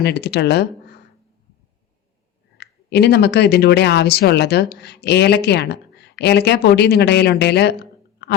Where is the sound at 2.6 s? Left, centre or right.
Left.